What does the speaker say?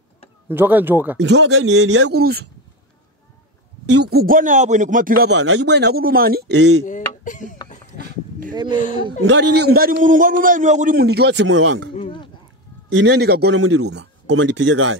Njoka njoka. Njoka yeniyeni yayikuluso. Kugona apo ine kumaphika pano, achibwene akulumani. Ngati Mulungu atuma inuyo kuti mundichotse moyo wanga, ine ndikagona mundiluma, koma ndiphike kaya.